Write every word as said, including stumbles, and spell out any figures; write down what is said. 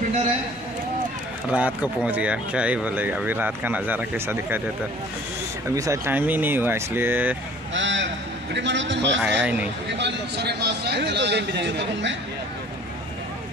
रात को पहुंच गया, क्या ही बोलेगा। अभी रात का नज़ारा कैसा दिखाई देता है, अभी शायद टाइम ही नहीं हुआ इसलिए कोई आया ही नहीं।